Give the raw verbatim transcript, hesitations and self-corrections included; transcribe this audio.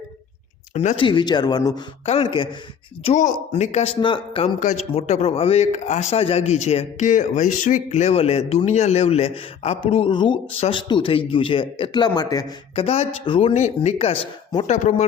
નથી વિચારવાનું, કારણ કે જો નિકાસના કામકાજ મોટા પ્રમાણ, હવે એક આશા જાગી છે કે વૈશ્વિક લેવલે, દુનિયા લેવલે આપણું રૂ સસ્તું થઈ ગયું છે, એટલા માટે કદાચ રૂની નિકાસ મોટા પ્રમાણ.